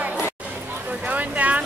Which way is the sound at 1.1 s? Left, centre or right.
Right.